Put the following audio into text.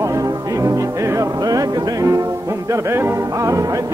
In die Erde gesenkt und der Westmark ein.